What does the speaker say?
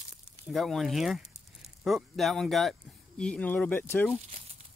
I got one here. Oh, that one got eaten a little bit too.